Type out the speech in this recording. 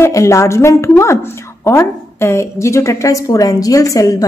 enlargement हुआ और ये जो टेट्रास्पोरेंजियल सेल